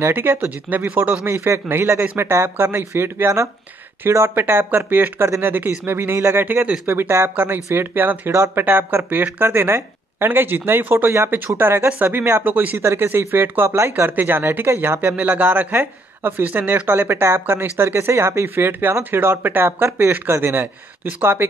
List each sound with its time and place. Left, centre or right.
0.0 s a man's voice: right
1.2 s a man's voice: right
5.2 s a man's voice: right
13.7 s a man's voice: right